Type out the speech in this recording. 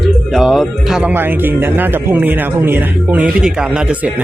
เดี๋ยวถ้าบางๆจริงๆเนี่ยน่าจะพรุ่งนี้นะพรุ่งนี้นะพรุ่งนี้พิธีการน่าจะเสร็จนะ